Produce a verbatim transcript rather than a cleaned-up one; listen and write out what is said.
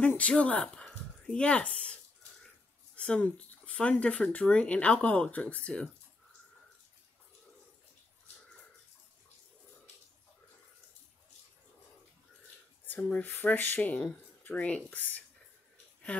Mint julep. Yes. Some fun different drink and alcoholic drinks too. Some refreshing drinks. Have